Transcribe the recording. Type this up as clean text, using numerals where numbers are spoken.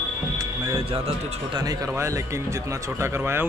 मैं ज़्यादा तो छोटा नहीं करवाया, लेकिन जितना छोटा करवाया।